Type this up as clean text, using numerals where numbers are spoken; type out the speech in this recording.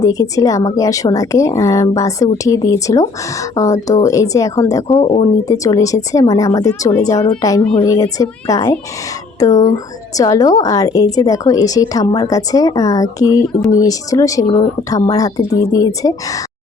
দেখেছিলে আমাকে আর সোনাকে বাসে উঠিয়ে দিয়েছিল। তো এই যে এখন দেখো ও নিতে চলে এসেছে, মানে আমাদের চলে যাওয়ারও টাইম হয়ে গেছে প্রায়। তো চলো, আর এই যে দেখো এসেই ঠাম্মার কাছে কি নিয়ে এসেছিলো সেগুলো ঠাম্মার হাতে দিয়ে দিয়েছে।